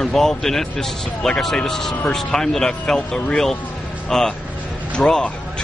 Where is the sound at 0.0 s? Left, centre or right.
Centre.